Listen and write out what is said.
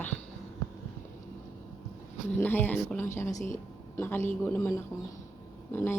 Nahayaan ko lang siya kasi nakaligo naman ako. Nanay.